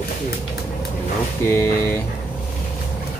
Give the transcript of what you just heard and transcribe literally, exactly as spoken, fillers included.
Okay.